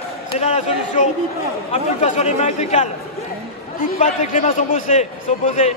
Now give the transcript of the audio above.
C'est là la solution. Applique-toi sur les mains et décale. Coup de patte dès que les mains sont posées.